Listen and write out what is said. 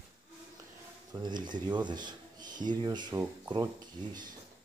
Αυτό είναι δηλητηριώδες. Χοίρειος ο κρόκης.